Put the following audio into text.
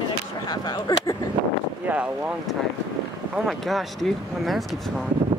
An extra half hour. Yeah, a long time. Oh my gosh, dude, my mask keeps falling.